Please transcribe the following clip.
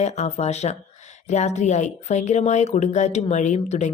ആ ഭാഷ. രാത്രിയായി. ഭയങ്കരമായ കൊടുങ്കാറ്റും മഴയും തുടങ്ങി.